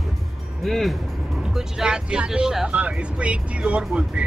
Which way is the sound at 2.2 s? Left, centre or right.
Centre.